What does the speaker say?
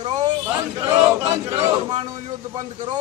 बंद करो, बंद करो। परमाणु युद्ध बंद करो।